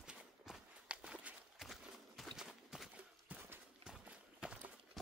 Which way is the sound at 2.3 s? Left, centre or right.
Centre.